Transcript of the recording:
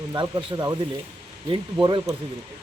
4 ವರ್ಷದ ಅವಧಿಲಿ 8 ಬೋರ್ವೆಲ್ ಕೊರೆಸಿದ್ದೀನಿ.